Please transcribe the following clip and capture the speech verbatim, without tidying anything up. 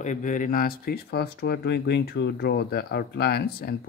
A very nice fish. First we are going to draw the outlines and